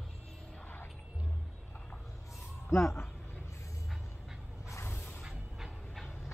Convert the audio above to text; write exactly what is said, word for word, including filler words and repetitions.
Kena.